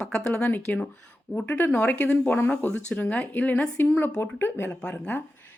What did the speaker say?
பக்கத்தில் தான் நிற்கணும். விட்டுட்டு நுரைக்குதுன்னு போனோம்னா கொதிச்சிருங்க. இல்லைன்னா சிம்மில் போட்டுட்டு வேலை பாருங்கள்.